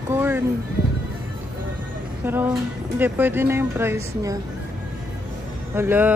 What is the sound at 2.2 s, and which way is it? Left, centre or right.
Speech, centre.